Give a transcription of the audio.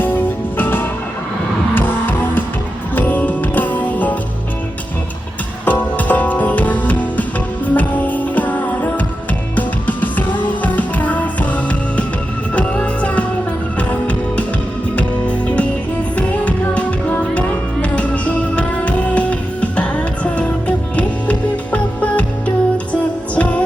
นาฬิกาหยุด แต่ยัง ไม่กล้ารุก สวยจนตาสั่น หัวใจมันสั่น นี่คือเสียงของความรักนั่นใช่ไหม ตาเธอก็พริบพริบปั๊บปั๊บดูเจ็บใจ